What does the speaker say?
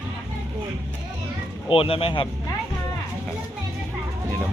โอนได้ไหมครับ ได้ค่ะ ครับ นี่เรา